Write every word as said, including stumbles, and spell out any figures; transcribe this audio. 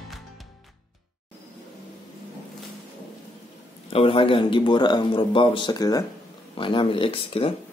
أول حاجة هنجيب ورقة مربعة بالشكل ده وهنعمل X كده.